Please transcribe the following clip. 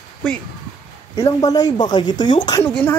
Uy, ilang balay ba kay gituyukan og.